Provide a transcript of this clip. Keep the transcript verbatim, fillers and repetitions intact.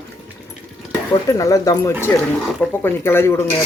போட்டு நல்லா தம் வச்சு எடுங்க. அப்பப்போ கொஞ்சம் கிளறி விடுங்க.